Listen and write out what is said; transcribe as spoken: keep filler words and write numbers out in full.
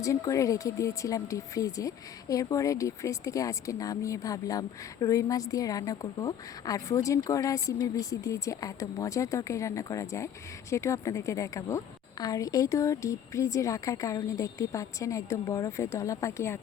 Frozen করে রেখে দিয়েছিলাম ডিপ ফ্রিজে। এরপরে ডিপ ফ্রিজ থেকে আজকে নামিয়ে ভাবলাম রুই মাছ দিয়ে রান্না করব। আর ফ্রোজেন করা সিমের বিচি দিয়ে যে এত মজার তরকারি রান্না করা যায় সেটাও আপনাদেরকে দেখাবো। আর এই তো ডিপ ফ্রিজে রাখার কারণে দেখতেই পাচ্ছেন একদম বরফের দলা পাকিয়ে আছে।